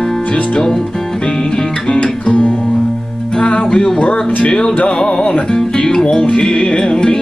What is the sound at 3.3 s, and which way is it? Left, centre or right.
Music, left.